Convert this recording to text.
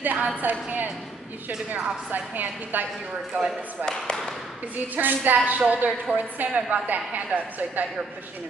The onside hand, you showed him your offside hand. He thought you were going this way. Because you turned that shoulder towards him and brought that hand up, so he thought you were pushing him.